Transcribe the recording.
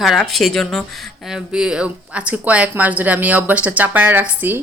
খারাপ, সেই জন্য আজকে কয়েক মাস ধরে আমি এই অভ্যাসটা চাপায় রাখছি।